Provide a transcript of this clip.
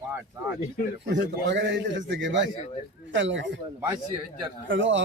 5, 8, 70, 81, 82, 1100.